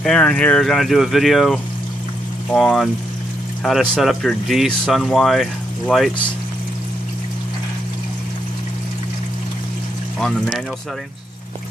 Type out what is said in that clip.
Aaron here, going to do a video on how to set up your Sunwy lights on the manual settings.